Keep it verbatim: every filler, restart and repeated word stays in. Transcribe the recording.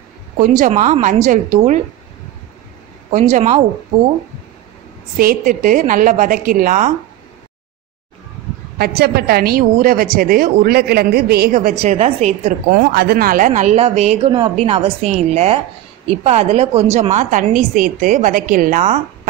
கொஞ்சமாக மஞ்சள் தூள், கொஞ்சமாக உப்பு சேர்த்துட்டு நல்லா வதக்கிடலாம். பச்சை பட்டாணி ஊற வச்சது, உருளைக்கிழங்கு வேக வச்சது தான் சேர்த்துருக்கோம். அதனால நல்லா வேகணும் அப்படின்னு அவசியம் இல்லை. இப்போ அதில் கொஞ்சமாக தண்ணி சேர்த்து வதக்கிடலாம்.